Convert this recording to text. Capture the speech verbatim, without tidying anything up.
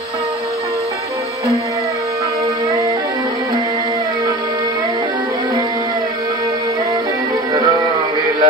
Rangeela.